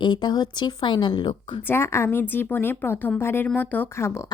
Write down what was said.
এইটা হচ্ছে final look, যা আমি জীবনে প্রথমবারের মতো খাবো।